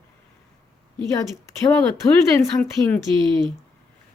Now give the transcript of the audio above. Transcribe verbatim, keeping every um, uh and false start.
이게 아직 개화가 덜 된 상태인지.